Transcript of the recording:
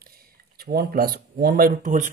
One plus one by root two whole.